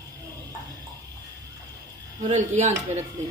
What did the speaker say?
और हल्की आंच पे रख देंगे।